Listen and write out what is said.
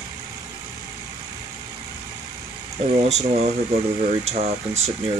Every once in a while he'll go to the very top and sit near